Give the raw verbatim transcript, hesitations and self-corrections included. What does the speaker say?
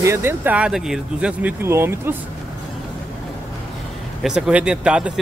Correia dentada, guerreiros, duzentos mil quilômetros. Essa correia dentada.